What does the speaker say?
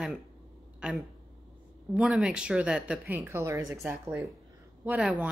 I want to make sure that the paint color is exactly what I want.